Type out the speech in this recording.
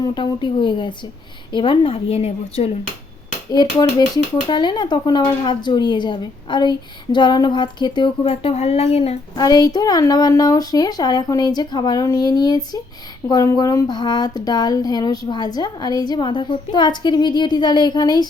মোটামুটি হয়ে গেছে, এবার নামিয়ে নেব। চলুন, এরপর বেশি ফোটালে না তখন আবার ভাত জড়িয়ে যাবে, আর ওই জড়ানো ভাত খেতেও খুব একটা ভাল লাগে না। আর এই তো রান্নাবান্নাও শেষ। আর এখন এই যে খাবারও নিয়ে নিয়েছি, গরম গরম ভাত, ডাল, ঢেঁড়স ভাজা, আর এই যে বাঁধাকপি। তো আজকের ভিডিওটি তাহলে এখানেই।